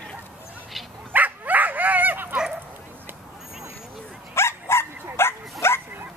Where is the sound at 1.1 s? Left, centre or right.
Right.